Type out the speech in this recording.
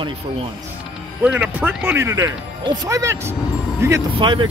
Money for once. We're gonna print money today. Oh, 5X! You get the 5X.